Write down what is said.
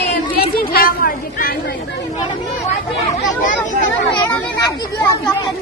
વેચીને ખાવા મળે જે ખાવાનું હોય.